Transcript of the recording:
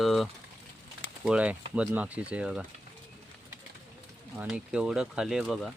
पोळा आहे मधमाक्षीचं आहे बघा. आणि केवढं खाली आहे बघा.